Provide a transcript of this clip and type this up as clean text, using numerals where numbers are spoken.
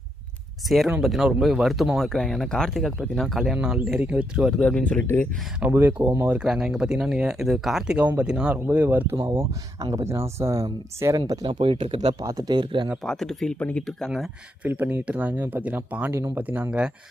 சேரனும் பார்த்தீங்கன்னா ரொம்பவே வருத்தமாகவும் இருக்கிறாங்க. ஏன்னா கார்த்திகாவுக்கு பார்த்தீங்கன்னா கல்யாண நாள் நெருங்கி வச்சுட்டு வருது அப்படின்னு சொல்லிட்டு ரொம்பவே கோவமாகவும் இருக்கிறாங்க. இங்கே பார்த்தீங்கன்னா இது கார்த்திகாவும் பார்த்தீங்கன்னா ரொம்பவே வருத்தமாகவும் அங்கே பார்த்தீங்கன்னா சேரன் பார்த்தீங்கன்னா போயிட்டு இருக்கிறத பார்த்துட்டே இருக்கிறாங்க. பார்த்துட்டு ஃபீல் பண்ணிக்கிட்டு இருக்காங்க. ஃபீல் பண்ணிக்கிட்டு இருந்தாங்க. பார்த்தீங்கன்னா பாண்டியனும் பார்த்தீங்கன்னா அங்கே.